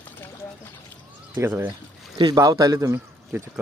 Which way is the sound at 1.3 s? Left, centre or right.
Right.